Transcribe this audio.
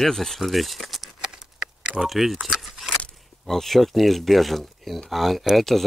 Резать, смотрите. Вот видите? Волчок неизбежен. А это